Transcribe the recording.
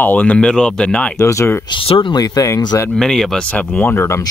In the middle of the night? Those are certainly things that many of us have wondered, I'm